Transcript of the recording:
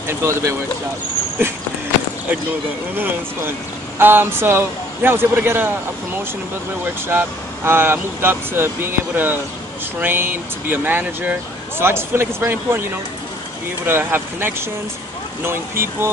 In Build-A-Bear Workshop. Ignore that. No, it's fine. So yeah, I was able to get a promotion in Build-A-Bear Workshop. I moved up to being able to train to be a manager. So I just feel like it's very important, you know, be able to have connections, knowing people.